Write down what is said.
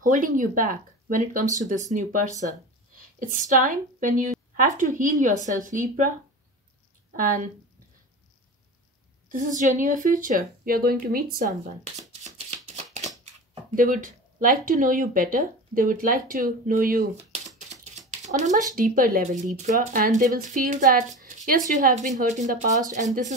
Holding you back when it comes to this new person. It's time when you have to heal yourself, Libra. And this is your near future. You are going to meet someone. They would like to know you better. They would like to know you on a much deeper level, Libra, and they will feel that yes, you have been hurt in the past and this